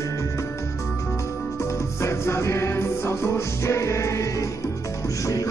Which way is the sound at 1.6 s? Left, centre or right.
Left.